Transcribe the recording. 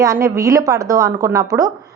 అనే వీలు పడదు అనుకున్నప్పుడు.